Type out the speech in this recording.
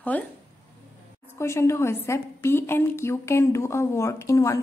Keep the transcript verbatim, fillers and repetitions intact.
হ'ল। কুৱেশ্যনটো হৈছে P and Q can do a work in one.